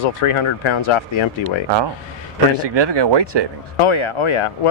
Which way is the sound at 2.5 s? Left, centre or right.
Right.